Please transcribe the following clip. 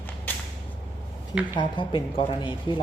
พี่คะถ้าเป็นกรณีที่